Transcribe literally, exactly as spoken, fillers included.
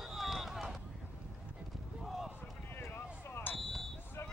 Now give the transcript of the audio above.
seventy-eight offside.